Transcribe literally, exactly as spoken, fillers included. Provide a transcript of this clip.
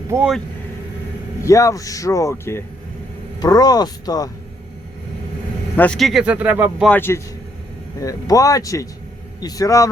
Будь. Я в шокі. Просто. Наскільки це треба бачити, е, бачить і все одно.